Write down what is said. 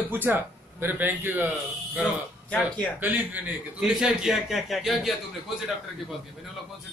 पूछा मेरे बैंक के क्या किया? कलीग ने कि तुमने क्या किया, क्या क्या क्या किया तुमने, कौन से डॉक्टर के पास गए? मैंने बोला कौन से।